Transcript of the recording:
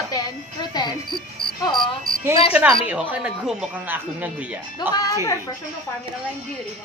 10. Roten. Oo. Hey, kanami oh, kay naghumok ang akong nga guya. Do ka, Okay. Fresh from the farm, line beauty.